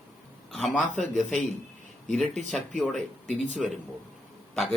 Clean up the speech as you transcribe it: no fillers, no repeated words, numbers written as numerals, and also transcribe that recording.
Hamas ഗസയിൽ ഇരട്ടി ശക്തിയോടെ തിരിച്ചു വരുമ്പോൾ.